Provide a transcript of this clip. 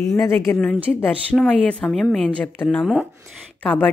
వెళ్ళిన దగ్గర నుంచి దర్శనం అయ్యే సమయం మేము చెప్తున్నాము. కాబట్టి.